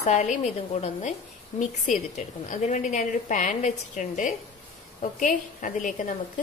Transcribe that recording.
മസാലയും ഇതും കൂടെ ഒന്ന് മിക്സ് ചെയ്തിട്ടെടുക്കണം. അതിനുവേണ്ടി ഞാനൊരു പാൻ വെച്ചിട്ടുണ്ട്. ഓക്കെ, അതിലേക്ക് നമുക്ക്